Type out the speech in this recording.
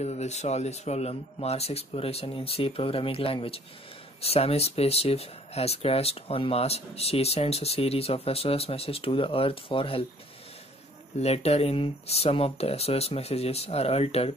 We will solve this problem, Mars exploration in C programming language. Sammy's spaceship has crashed on Mars. She sends a series of SOS messages to the Earth for help. Later in some of the SOS messages are altered.